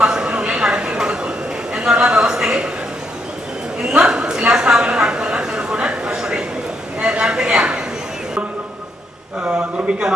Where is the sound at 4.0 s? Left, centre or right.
Centre.